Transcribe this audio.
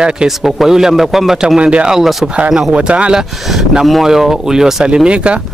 Yake isipokuwa yule ambaye kwamba atamwendea Allah Subhanahu wa Ta'ala na moyo uliosalimika.